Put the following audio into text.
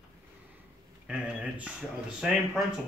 And it's the same principle.